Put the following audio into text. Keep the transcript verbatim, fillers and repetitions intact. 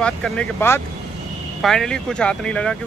बात करने के बाद फाइनली कुछ हाथ नहीं लगा।